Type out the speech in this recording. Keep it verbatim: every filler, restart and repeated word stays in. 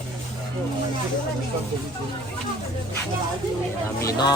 มีนอก